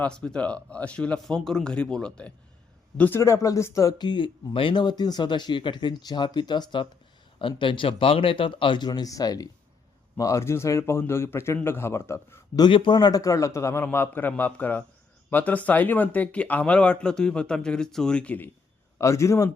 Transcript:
अस्मिता अश्विनला phone करून घरी बोलवत आहे. दुसरीकडे आपल्याला दिसतं की मैनावती आणि सदाशिव एका ठिकाणी चहा पित असतात आणि त्यांच्या बागण्या येतात अर्जुन आणि सायली. मग अर्जुन सायली पाहून दोघे प्रचंड घाबरतात. दोघे पुन्हा नाटक करायला लागतात, आम्हाला माफ करा, माफ करा. मात्र सायली म्हणते की आम्हाला वाटलं तुम्ही फक्त आमच्या घरी चोरी केली. अर्जुन म्हणतो.